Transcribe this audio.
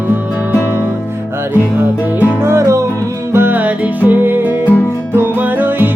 আর এভাবেই নরম বালিশে তোমার ওই।